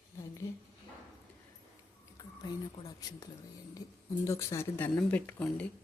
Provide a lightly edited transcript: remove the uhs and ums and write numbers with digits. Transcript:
అలాగే ఇక్కడ పైన కూడా అక్షింతలు వేయండి. ముందు ఒకసారి దండం పెట్టుకోండి.